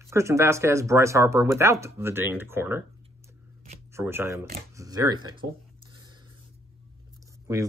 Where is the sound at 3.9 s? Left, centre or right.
Centre.